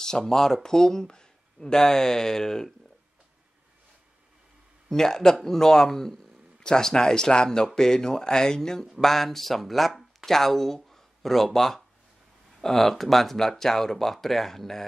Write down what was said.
សមរភូមិដែលអ្នកដឹកនាំសាសនាអ៊ីស្លាមនៅពេលនោះឯងនឹងបានសម្លាប់ចៅរបស់ព្រះណា។